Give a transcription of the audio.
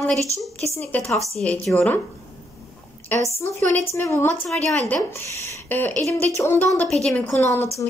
İçin kesinlikle tavsiye ediyorum. Sınıf yönetimi bu materyalde elimdeki ondan da PEGEM'in konu anlatımı.